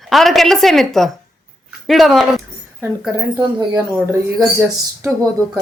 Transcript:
ಅದ್ರ ಕೆಲಸ ಏನಿತ್ತು ಇಡೋದು. ಆ್ಯಂಡ್ ಕರೆಂಟ್ ಒಂದು ಹೋಗ್ಯ ನೋಡ್ರಿ, ಈಗ ಜಸ್ಟ್ ಹೋದು.